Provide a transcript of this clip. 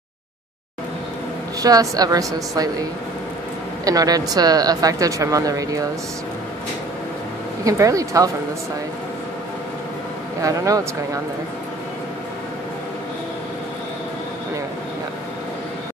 Just ever so slightly in order to affect the trim on the radials. You can barely tell from this side. Yeah, I don't know what's going on there. Anyway, yeah.